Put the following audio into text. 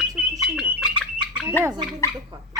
Це кошенята. Давай я Де вони? заберу до хати.